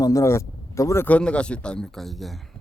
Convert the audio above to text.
만들어가 더불어 건너갈 수 있다 아닙니까 이게.